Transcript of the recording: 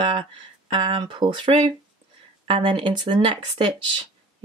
And pull through, and then into the next stitch.